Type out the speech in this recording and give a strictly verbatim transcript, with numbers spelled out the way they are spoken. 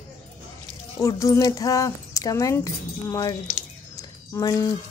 उर्दू में था कमेंट, मर मन।